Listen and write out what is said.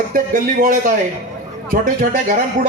प्रत्येक गल्ली बोळ्यात आहे, छोट्या छोट्या घरांपुढे.